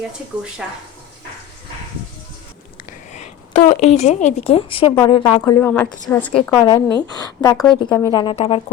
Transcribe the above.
গেছে গোসা। তো এই যে এদিকে সে বরের রাগ হলেও আমার কিছু আজকে করার নেই। দেখো এদিকে আমি রান্নাটা আবার।